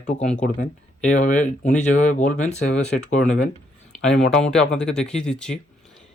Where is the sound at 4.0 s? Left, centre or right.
Centre.